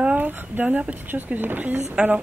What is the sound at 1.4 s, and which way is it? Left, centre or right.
Speech, right.